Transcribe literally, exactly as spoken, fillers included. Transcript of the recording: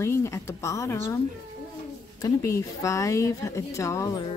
At the bottom, gonna be five dollars.